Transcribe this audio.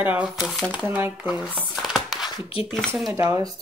Start off with something like this. You get these from the dollar store.